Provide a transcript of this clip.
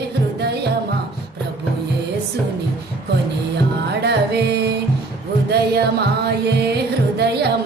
హృదయమా ప్రభు యేసుని కొనియాడవే. ఉదయమాయే హృదయమా.